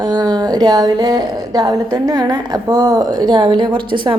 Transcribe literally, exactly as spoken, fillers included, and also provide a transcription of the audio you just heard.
രാവിലെ രാവിലെ തന്നെയാണ്. അപ്പോൾ രാവിലെ കുറച്ച് സമയം.